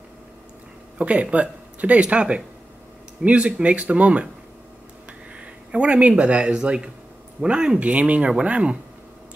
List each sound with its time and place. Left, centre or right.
0.9 s speech: right
5.3 s speech: centre